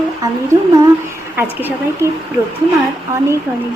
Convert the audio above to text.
আমি রুমা। আজকে সবাইকে প্রথমার অনেক অনেক।